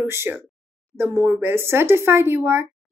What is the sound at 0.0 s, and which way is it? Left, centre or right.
Speech, right.